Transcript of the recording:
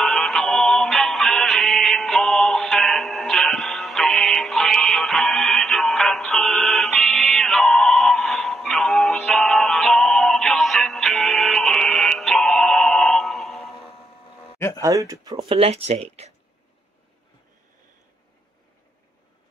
Domaine les prophètes, depuis plus de 4000 ans, nous attendions cet heureux temps. Yeah. Eau de Prophylaxis.